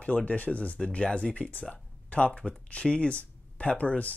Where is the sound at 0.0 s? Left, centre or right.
Left.